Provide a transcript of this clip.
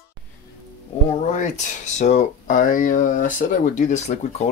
Alright, so I said I would do this liquid coal.